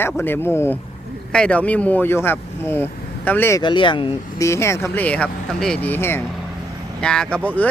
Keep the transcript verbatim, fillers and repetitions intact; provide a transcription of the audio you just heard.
แล้วคนนี้หมูใครดอกมีหมูอยู่ครับหมูทำเลก็เลี้ยงดีแห้งทำเลครับทำเลดีแห้ง หญ้าก็บ่อึด